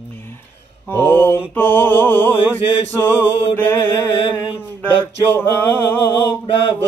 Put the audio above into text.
Hồn tôi Giêsu đem đặt chỗ áo đã.